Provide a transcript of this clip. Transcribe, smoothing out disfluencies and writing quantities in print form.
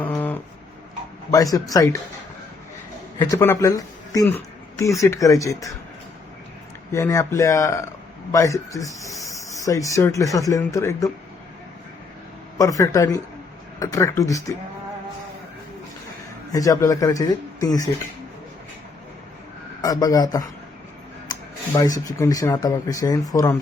Bicep side, ह्याचे पण आपल्याला तीन तीन सेट करायचे आहेत. याने आपल्या बायसेपची साईड शर्टलेस असल्यानंतर एकदम परफेक्ट आणि अट्रॅक्टिव्ह दिसते. ह्याचे आपल्याला करायचे आहेत तीन सेट. बघा आता बायसेपची कंडिशन आता बघा कशी आहे. फोर.